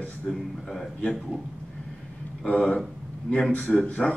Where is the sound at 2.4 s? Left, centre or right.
Left.